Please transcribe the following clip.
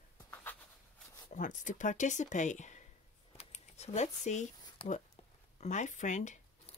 Wants to participate. So let's see what my friend